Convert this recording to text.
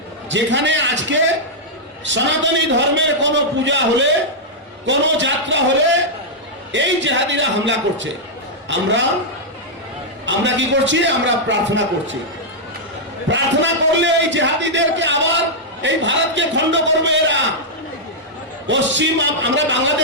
যেখানে আজকে সনাতনী ধর্মের কোনো পূজা হলে, কোনো যাত্রা হলে এই জেহাদিরা হামলা করছে। আমরা কি করছি? আমরা প্রার্থনা করছি। প্রার্থনা করলে এই জেহাদিদেরকে আবার এই ভারতকে খণ্ড করবে এরা। পশ্চিম আমরা বাংলাদেশ।